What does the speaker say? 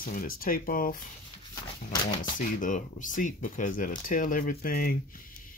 Some of this tape off. I don't want to see the receipt because it'll tell everything.